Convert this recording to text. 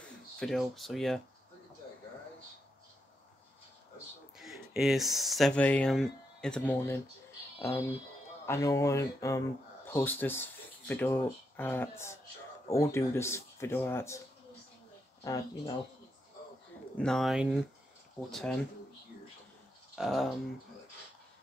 video. So yeah. It's 7 a.m. in the morning. I know I post this video at, or do this video at, you know, 9 or 10.